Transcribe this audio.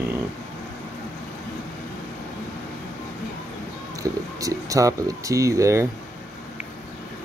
To the top of the T there.